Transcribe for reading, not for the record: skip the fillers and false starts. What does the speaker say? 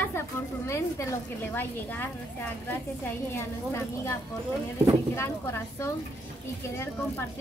Pasa por su mente lo que le va a llegar, o sea, gracias ahí a nuestra amiga por tener ese gran corazón y querer compartir.